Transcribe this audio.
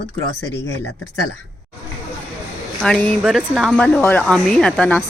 Grocery घ्यायला. तर चला. आणि बरंच लांब आलो आम्ही आता.